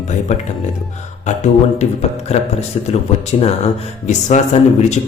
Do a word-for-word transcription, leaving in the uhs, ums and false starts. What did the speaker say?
భయపెట్టడం లేదు. అటువంటి విపత్కర పరిస్థితులు వచ్చినా విశ్వాసాన్ని విడిచి.